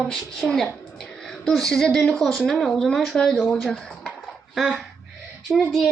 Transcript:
Şimdi dur, size dönük olsun değil mi? O zaman şöyle de olacak. Heh. Şimdi diğer.